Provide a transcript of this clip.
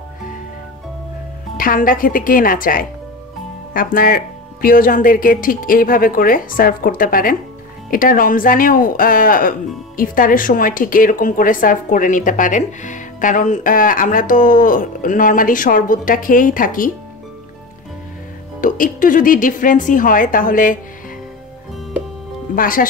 ঠান্ডা খেতে কে না চায়? আপনার প্রিয়জনদেরকে ঠিক এইভাবে করে সার্ভ করতে পারেন। এটা রমজানেও ইফতারের সময় ঠিক এরকম করে সার্ভ করে নিতে পারেন, কারণ আমরা তো নর্মালি শরবতটা খেয়েই থাকি। তো একটু যদি ডিফারেন্সই হয় তাহলে বাসার